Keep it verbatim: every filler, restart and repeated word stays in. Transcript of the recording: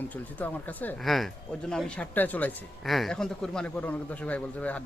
চলছে তো আমার কাছে, হ্যাঁ। ওই জন্য আমি ষাটটায় চলাইছি। হ্যাঁ। এখন তো কুরবানি পর অনেক দর্শক ভাই বলছে ভাই।